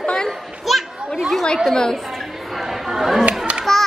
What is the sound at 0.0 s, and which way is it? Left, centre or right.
Children playing, left.